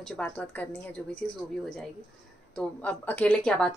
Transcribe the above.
मुझे बात बात करनी है जो भी चीज़ वो भी हो जाएगी। तो अब अकेले क्या बात।